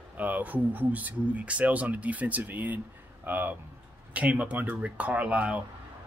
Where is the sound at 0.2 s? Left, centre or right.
Centre.